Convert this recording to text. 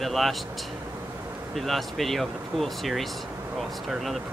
The last video of the pool series. I'll start another